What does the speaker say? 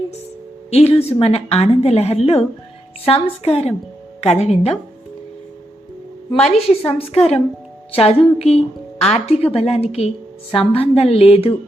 ఈరోజు మన ఆనందలహరిలో సంస్కారం కథ విందాం. మనిషి సంస్కారం చదువుకి ఆర్థిక బలానికి సంబంధం లేదు.